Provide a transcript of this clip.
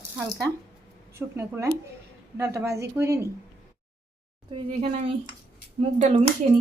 হালকা শুকনো খোলায় ডালটা ভাজি করে নিই। তো এই যে এখানে আমি মুগ ডালও মিশিয়ে নিই।